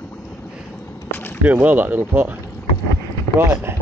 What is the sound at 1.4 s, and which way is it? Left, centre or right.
Speech, right.